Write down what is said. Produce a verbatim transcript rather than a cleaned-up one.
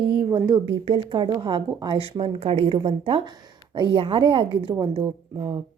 ಈ ಒಂದು B P L card ಹಾಗೂ ಆಯುಷ್ಮಾನ್ ಕಾರ್ಡ್ ಇರುವಂಥ ಯಾರೇ ಆಗಿದ್ದರೂ ಒಂದು.